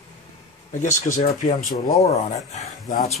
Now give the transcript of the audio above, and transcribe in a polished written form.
I guess because the RPMs were lower on it, that's